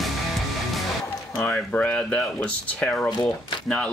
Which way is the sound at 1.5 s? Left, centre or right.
Centre.